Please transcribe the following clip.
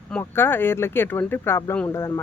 మొక్క ఏర్లకి ఎటువంటి ప్రాబ్లం ఉండదన్నమాట.